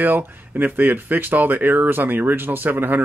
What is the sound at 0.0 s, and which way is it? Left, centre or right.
Speech, right.